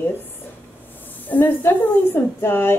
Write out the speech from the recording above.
And there's definitely some dye